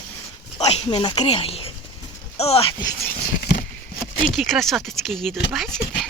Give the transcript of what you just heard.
Ой, ми накрили їх. О, дивіться, які красоточки їдуть, бачите?